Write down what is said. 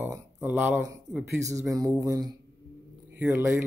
A lot of the pieces been moving here lately.